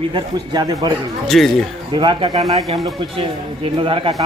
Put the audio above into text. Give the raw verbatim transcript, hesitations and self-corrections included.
इधर कुछ ज़्यादा बढ़ गई है। जी जी। विभाग का कहना है कि हम लोग कुछ जीर्णोद्धार का काम।